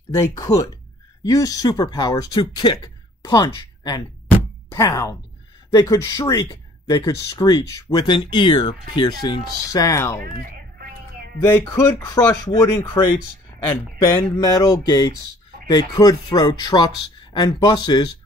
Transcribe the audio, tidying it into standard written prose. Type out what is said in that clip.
They could use superpowers to kick, punch, and pound. They could shriek, they could screech with an ear-piercing sound. They could crush wooden crates and bend metal gates. They could throw trucks and buses.